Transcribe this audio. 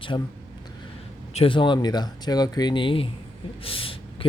참 죄송합니다. 제가 괜히.